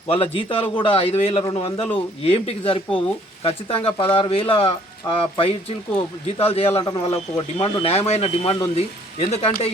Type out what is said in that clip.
వాళ్ళ జీతాలు కూడా 5,200 ఏమిటికి సరిపోవు. ఖచ్చితంగా 16,000 పైచిలకు జీతాలు చేయాలంటే వాళ్ళకు ఒక డిమాండ్, న్యాయమైన డిమాండ్ ఉంది. ఎందుకంటే.